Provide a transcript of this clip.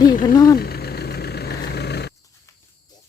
ที่เพิ่นนอน